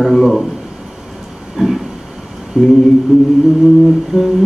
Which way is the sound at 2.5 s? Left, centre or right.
Centre.